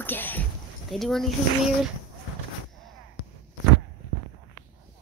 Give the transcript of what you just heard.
Okay. They do anything weird?